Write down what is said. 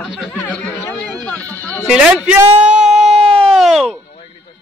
¡Silencio!